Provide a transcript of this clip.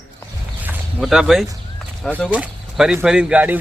મોટા ભાઈ. હા, તો કો. ફરી ફરીને ગાડી.